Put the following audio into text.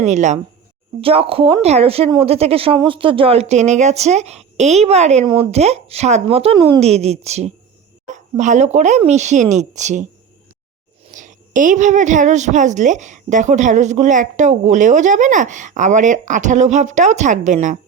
নিলাম। যখন ঢ্যাঁড়সের মধ্যে থেকে সমস্ত জল টেনে গেছে, এইবার এর মধ্যে স্বাদ মতো নুন দিয়ে দিচ্ছি, ভালো করে মিশিয়ে নিচ্ছি। এইভাবে ঢ্যাঁড়স ভাজলে দেখো ঢ্যাঁড়সগুলো একটাও গলেও যাবে না, আবার এর আঠালো ভাবটাও থাকবে না।